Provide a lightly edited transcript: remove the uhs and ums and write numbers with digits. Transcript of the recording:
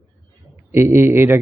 এইটা।